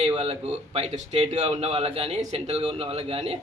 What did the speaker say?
వాళ్ళకు బయట స్టేట్గా ఉన్న వాళ్ళకి కానీ సెంట్రల్గా ఉన్న వాళ్ళకి కానీ.